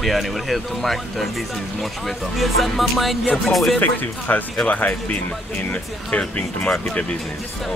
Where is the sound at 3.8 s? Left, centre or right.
Left.